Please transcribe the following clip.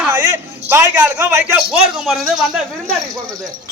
வாய்க்காலுக்கும் வைக்க போருக்கும் பிறந்தது, வந்த விருந்தாளிக்கு பிறந்தது.